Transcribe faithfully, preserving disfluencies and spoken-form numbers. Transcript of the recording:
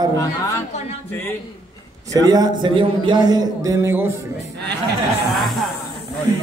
Ajá. Sí. Sería, sería un viaje de negocios.